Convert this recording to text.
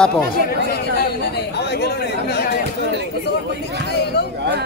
Apo.